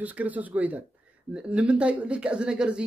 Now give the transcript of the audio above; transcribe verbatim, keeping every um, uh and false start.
የሱስ ክርስቶስ ጎይታ። ንምንታይ ልክዕ እዚ ነገር እዚ?